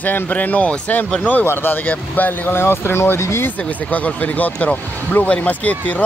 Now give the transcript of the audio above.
Sempre noi, sempre noi, guardate che belli con le nostre nuove divise, queste qua col fenicottero blu per i maschietti,